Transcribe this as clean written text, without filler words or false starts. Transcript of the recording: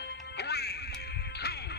3, 2.